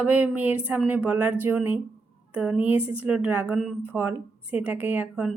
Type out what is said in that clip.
তবে মেয়ের সামনে বলার জো নেই, তো নিয়ে এসেছিলো ড্রাগন ফল, সেটাকেই এখন।